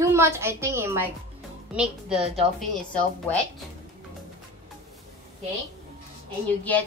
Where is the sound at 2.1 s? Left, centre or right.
Right.